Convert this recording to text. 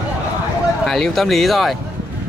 Hải Lưu tâm lý rồi.